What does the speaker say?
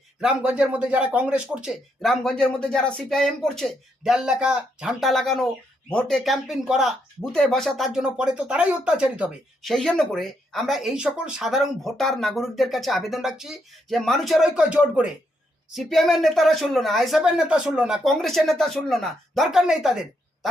গ্রামগঞ্জের মধ্যে যারা কংগ্রেস করছে, গ্রামগঞ্জের মধ্যে যারা সিপিআইএম করছে, দেড় লেখা ঝান্টা লাগানো, ভোটে ক্যাম্পেইন করা, বুথে বসা, তার জন্য পরে তো তারাই অত্যাচারিত হবে। সেই জন্য করে আমরা এই সকল সাধারণ ভোটার নাগরিকদের কাছে আবেদন রাখছি যে মানুষের ঐক্য জোট করে, সিপিএমের নেতারা শুনলো না, আইএসএফের নেতা শুনলো না, কংগ্রেসের নেতা শুনলো না, দরকার নেই তাদের।